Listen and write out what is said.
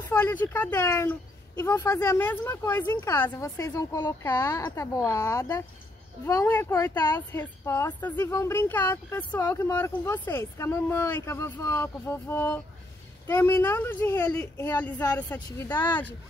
Folha de caderno e vão fazer a mesma coisa em casa. Vocês vão colocar a taboada, vão recortar as respostas e vão brincar com o pessoal que mora com vocês, com a mamãe, com a vovó, com o vovô. Terminando de realizar essa atividade,